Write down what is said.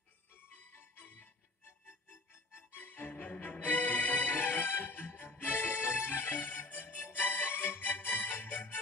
(no speech)